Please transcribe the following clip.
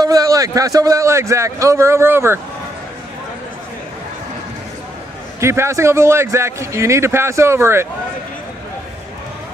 Over that leg. Pass over that leg, Zach. Over, over, over. Keep passing over the leg, Zach. You need to pass over it.